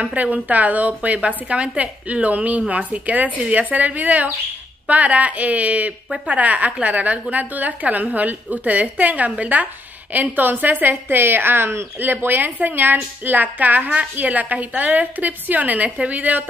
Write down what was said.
Han preguntado pues básicamente lo mismo, así que decidí hacer el video para aclarar algunas dudas que a lo mejor ustedes tengan, ¿verdad? Entonces, les voy a enseñar la caja y en la cajita de descripción en este video.